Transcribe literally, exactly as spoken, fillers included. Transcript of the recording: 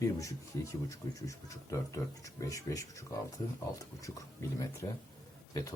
bir buçuk, iki, iki buçuk, üç, üç buçuk, dört, dört buçuk, beş, beş buçuk, altı, altı buçuk milimetre beton.